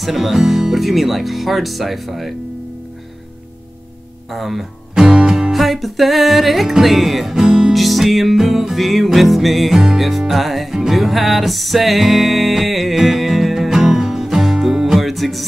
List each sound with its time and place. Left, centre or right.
0.0 s music: centre
4.3 s music: centre
4.9 s music: centre
5.5 s music: centre
7.3 s music: centre
7.7 s music: centre
14.7 s music: centre
15.0 s music: centre